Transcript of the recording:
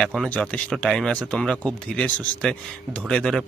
এখনও যথেষ্ট টাইম আছে, তোমরা খুব ধীরে সুস্থে ধরে ধরে।